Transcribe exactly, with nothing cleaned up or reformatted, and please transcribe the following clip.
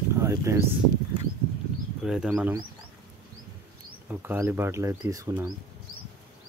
Hi friends, ఇప్పుడైతే మనం ఒక ఖాళీ బాటిల్ అయితే తీసుకున్నాం.